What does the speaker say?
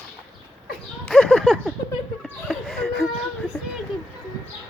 Bir şey gitti.